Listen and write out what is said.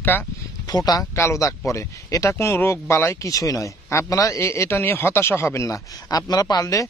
ফোঁটা কালো দাগ পড়ে। এটা কোনো রোগ বালাই কিছুই নয়। আপনারা এটা নিয়ে হতাশা হবেন না। আপনারা পারলে